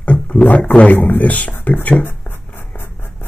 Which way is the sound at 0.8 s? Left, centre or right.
Left.